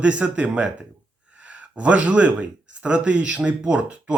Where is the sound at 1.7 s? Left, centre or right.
Centre.